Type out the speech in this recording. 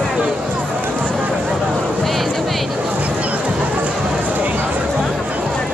Domenico.